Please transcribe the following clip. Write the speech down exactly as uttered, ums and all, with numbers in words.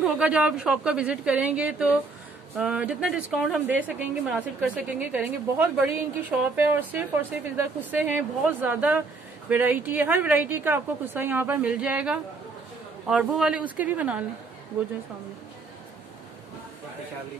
होगा जब आप शॉप का विजिट करेंगे तो जितना डिस्काउंट हम दे सकेंगे, मुनासिब कर सकेंगे करेंगे। बहुत बड़ी इनकी शॉप है और सिर्फ और सिर्फ इधर खुस्से हैं, बहुत ज़्यादा वैरायटी है, हर वैरायटी का आपको खुस्सा यहाँ पर मिल जाएगा। और वो वाले उसके भी बना लें, वो जो है सामने। पेशावरी।